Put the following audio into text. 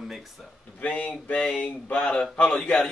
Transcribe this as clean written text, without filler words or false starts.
Mix up. The Bing Bang Bada. Hold on, you got.